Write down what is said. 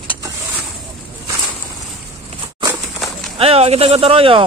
Ayo kita gotong royong.